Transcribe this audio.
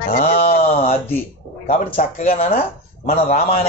అది కాబట్టి చక్కగా నాన్న మన రామాయణ.